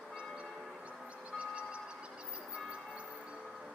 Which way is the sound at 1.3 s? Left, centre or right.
Right.